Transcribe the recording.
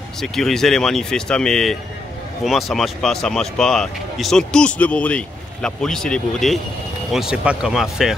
Sécuriser les manifestants, mais vraiment ça marche pas, ça marche pas. Ils sont tous débordés. La police est débordée. On ne sait pas comment faire.